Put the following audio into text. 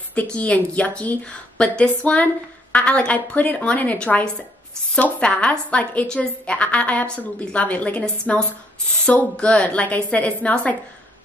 Sticky and yucky. But this one, I put it on and it dries so fast. Like it just, I absolutely love it. Like, and it smells so good. Like I said, it smells like